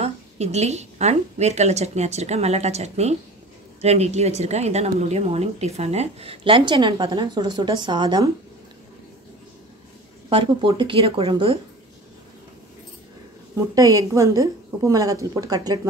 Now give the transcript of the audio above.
Idli and வேர்க்கடலை சட்னி அரைச்சிருக்கேன். மெல்லட்டா சட்னி 2 இட்லி வச்சுருக்கேன். இதுதான் நம்மளுடைய morning tiffin. Lunch என்னென்னு பார்த்தோன்னா சுட சுட சாதம், பருப்பு போட்டு கீரை குழம்பு, முட்டை எக் வந்து உப்பு மிளகாத்தூள் போட்டு கட்லெட்.